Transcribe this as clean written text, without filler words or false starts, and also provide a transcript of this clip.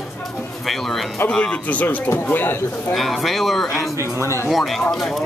Veiler and... I believe it deserves to win. Veiler and Warning.